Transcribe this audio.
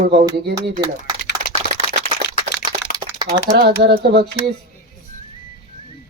भाऊ दिघेंनी दिलं. 11,000चं बक्षीस.